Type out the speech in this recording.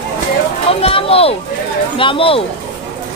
Ô, meu amor, meu amor.